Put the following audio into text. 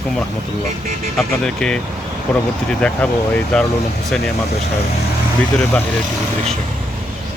রহমতুল্লাহ। আপনাদেরকে পরবর্তীতে দেখাবো এই দারুল উলুম হুসাইনিয়া মাদ্রাসার ভিতরে বাহিরের কিছু দৃশ্য।